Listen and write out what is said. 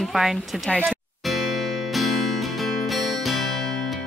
Confined to Taitung.